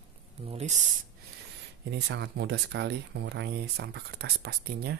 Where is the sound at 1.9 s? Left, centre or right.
Right.